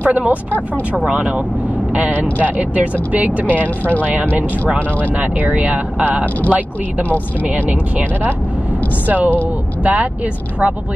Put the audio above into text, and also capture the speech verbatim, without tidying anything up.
For the most part from Toronto. And uh, it, there's a big demand for lamb in Toronto in that area, uh, likely the most demand in Canada. So that is probably